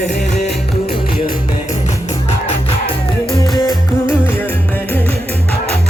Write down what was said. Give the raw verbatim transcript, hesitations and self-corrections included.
대구였네, 대구였네.